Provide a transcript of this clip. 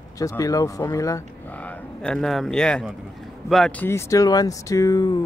Just below Formula. And yeah, but he still wants to.